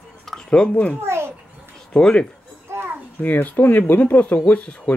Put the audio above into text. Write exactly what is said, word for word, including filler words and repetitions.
Что будем? Столик? Да. Нет, стол не будем. Мы просто в гости сходим.